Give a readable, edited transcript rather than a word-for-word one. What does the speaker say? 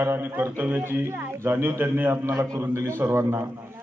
आणि कर्तव्याची जाणीव त्यांनी आपणाला करून दिली सर्वांना.